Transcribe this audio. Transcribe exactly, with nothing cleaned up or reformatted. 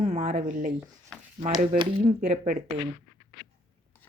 மாறவில்லை. மறுபடியும் பிறப்பெடுத்தேன்.